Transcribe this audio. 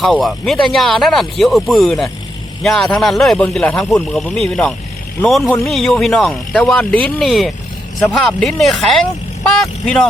ข้าวอะ มีแต่หญ้านั่นน่ะ เขียวอือปือน่ะ หญ้าทั้งนั้นเลย เบิ่งติล่ะ ทางพุ้นก็บ่มีพี่น้อง โนนพุ้นมีอยู่พี่น้อง แต่ว่าดินนี่ สภาพดินนี่แข็งปักพี่น้อ